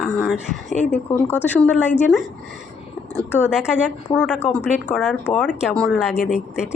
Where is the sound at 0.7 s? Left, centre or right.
Left.